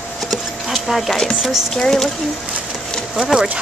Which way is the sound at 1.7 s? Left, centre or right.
Centre.